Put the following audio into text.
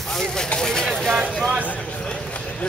2 minutes, guys. Come on.